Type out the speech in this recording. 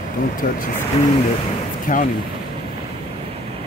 Don't touch the screen, but it's counting.